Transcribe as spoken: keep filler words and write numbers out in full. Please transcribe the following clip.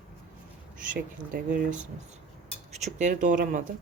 Şu şekilde görüyorsunuz. Küçükleri doğramadım.